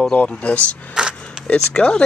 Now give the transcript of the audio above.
Onto this. It's got